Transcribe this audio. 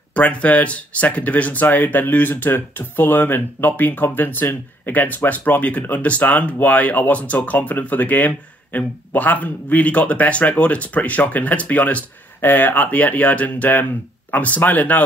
Brentford, second division side, then losing to Fulham and not being convincing against West Brom, you can understand why I wasn't so confident for the game. And we haven't really got the best record. It's pretty shocking, let's be honest, at the Etihad. And I'm smiling now.